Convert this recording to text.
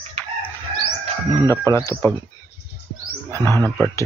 Maganda pala to pag ano ng.